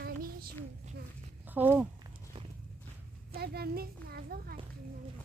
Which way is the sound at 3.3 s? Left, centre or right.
Right.